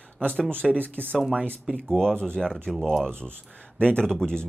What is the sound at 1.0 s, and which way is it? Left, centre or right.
Speech, right.